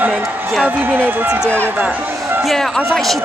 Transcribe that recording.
How have you been able to deal with that? Yeah, I've actually